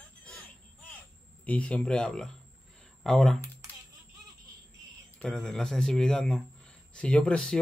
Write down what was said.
Y siempre habla. Ahora, espérate, la sensibilidad no. Si yo presiono.